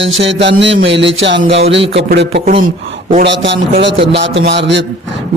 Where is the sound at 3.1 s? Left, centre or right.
Right.